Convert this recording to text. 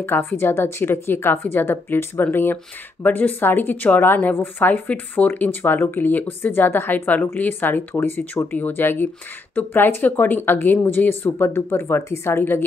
काफ़ी ज़्यादा अच्छी रखी है, काफ़ी ज़्यादा प्लेट्स बन रही हैं। बट जो साड़ी की चौड़ान है वो 5 फीट 4 इंच वालों के लिए, उससे ज़्यादा हाइट वालों के लिए साड़ी थोड़ी सी छोटी हो जाएगी। तो प्राइस के अकॉर्डिंग अगेन मुझे ये super duper worthy sari लगी।